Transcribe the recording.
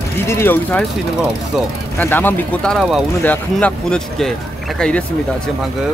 니들이 여기서 할 수 있는 건 없어. 그냥 나만 믿고 따라와. 오늘 내가 극락 보내줄게. 약간 이랬습니다. 지금 방금.